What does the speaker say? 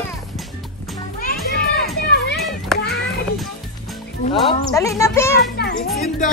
Dali na, be. It's in the